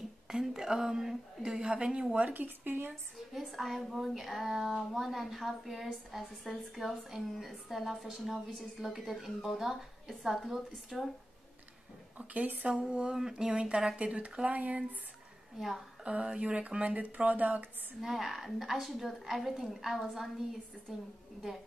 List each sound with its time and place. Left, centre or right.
0.3 s a woman's voice: centre
2.1 s speech: right
2.9 s a woman's voice: centre
12.2 s speech: right
12.6 s speech: centre
15.5 s a woman's voice: centre
16.0 s speech: right
18.0 s a woman's voice: centre